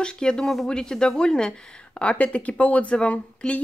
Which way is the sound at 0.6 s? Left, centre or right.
Centre.